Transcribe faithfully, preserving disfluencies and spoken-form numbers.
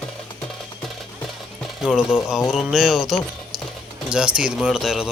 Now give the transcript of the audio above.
ನೋಡೋದು, ಅವರನ್ನೇ ಅದು ಜಾಸ್ತಿ ಇದು ಮಾಡ್ತಾ ಇರೋದು.